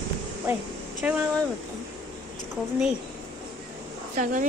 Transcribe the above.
喂，吹翻嗰個นี่。